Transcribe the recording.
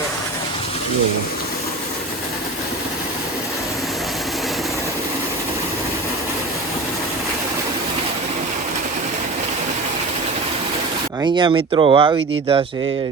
અહીંયા મિત્રો વાવી દીધા છે.